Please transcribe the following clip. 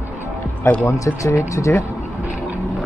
I wanted to do.